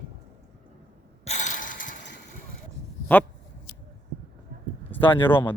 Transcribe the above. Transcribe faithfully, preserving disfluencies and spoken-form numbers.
Гоп. Останній Рома.